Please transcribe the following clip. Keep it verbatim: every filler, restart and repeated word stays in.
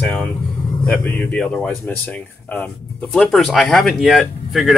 Sound that you'd be otherwise missing. Um, the flippers, I haven't yet figured